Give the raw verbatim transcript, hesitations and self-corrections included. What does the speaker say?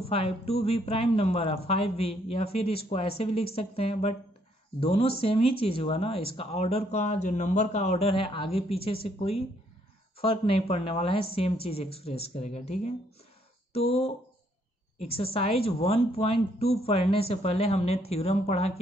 five, to भी prime number है, five भी, या फिर इसको ऐसे भी लिख सकते हैं, बट दोनों सेम ही चीज़ हुआ ना। इसका ऑर्डर का जो नंबर का ऑर्डर है आगे पीछे से कोई फर्क नहीं पड़ने वाला है, सेम चीज़ एक्सप्रेस करेगा, ठीक है। तो exercise one point two पढ़ने से पहले हमने थ्योरम पढ़ा।